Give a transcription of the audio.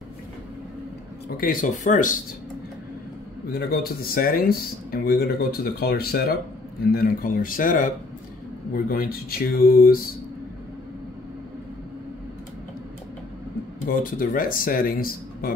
Okay, so first we're gonna go to the settings and we're gonna go to the color setup, and then on color setup we're going to choose, go to the red settings, but